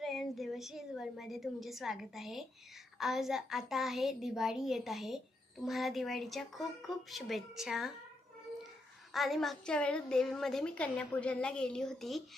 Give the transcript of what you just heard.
Friends, Devashree वर्ल्डमध्ये तुमचे स्वागत आहे. आज आता आहे दिवाळी येत आहे. तुम्हाला दिवाळीच्या खूप खूप शुभेच्छा. आणि मागच्या वेळेस देवीमध्ये मी कन्यापूजनला गेली होती.